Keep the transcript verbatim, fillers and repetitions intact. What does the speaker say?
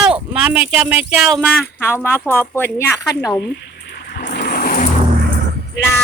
มาแม่เจ้าแม่เจ้ามาเฮามาพอเปิ้นยะขนม ลา